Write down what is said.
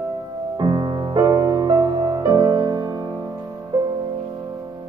(no speech)